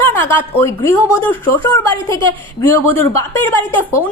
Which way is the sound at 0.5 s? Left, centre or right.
Centre.